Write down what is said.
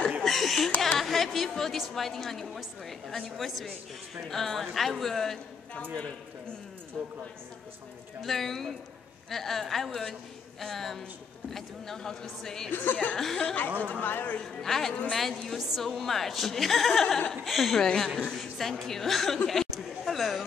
Yeah, happy for this wedding anniversary. Anniversary. I will learn. I will. I don't know how to say it. Yeah. I admire you. I admire you so much. Right. Yeah. Thank you. Okay. Hello.